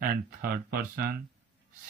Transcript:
And third person.